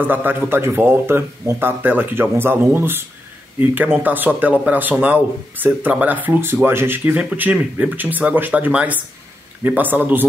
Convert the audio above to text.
Da tarde vou estar de volta, montar a tela aqui de alguns alunos. E quer montar a sua tela operacional, você trabalhar fluxo igual a gente aqui, vem pro time, você vai gostar demais. Vem pra sala do Zoom.